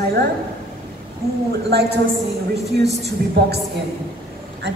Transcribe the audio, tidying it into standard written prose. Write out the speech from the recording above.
Tyler, who, like Tosin, refused to be boxed in. And